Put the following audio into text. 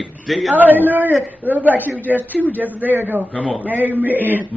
Day in the morning. Hallelujah. It looks like she was just two just a day ago. Come on. Amen.